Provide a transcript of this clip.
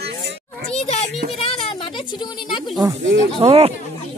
चिजा मिमिरा माटा छिटो उनी नाकुली।